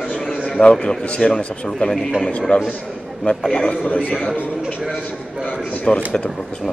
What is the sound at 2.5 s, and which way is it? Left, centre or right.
Speech, left.